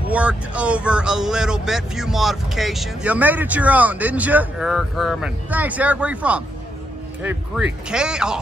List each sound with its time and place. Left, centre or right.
0.1 s speech: centre
7.9 s speech: centre